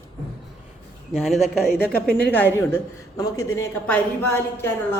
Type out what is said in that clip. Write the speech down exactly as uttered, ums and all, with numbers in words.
ഞാനിതൊക്കെ ഇതൊക്കെ പിന്നെ ഒരു കാര്യമുണ്ട്, നമുക്കിതിനെയൊക്കെ പരിപാലിക്കാനുള്ള.